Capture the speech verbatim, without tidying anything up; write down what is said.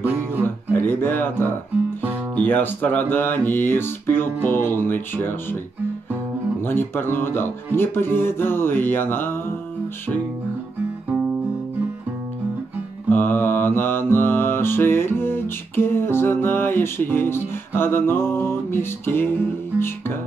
Было, ребята, я страданий испил полной чашей, но не продал, не предал я наших. А на нашей речке, знаешь, есть одно местечко.